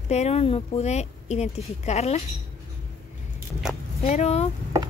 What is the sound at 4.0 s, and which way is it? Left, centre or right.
Speech, left.